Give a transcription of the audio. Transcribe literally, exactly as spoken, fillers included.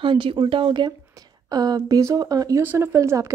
हाँ जी, उल्टा हो गया। बेजो ईओसिनोफिल्स आपके।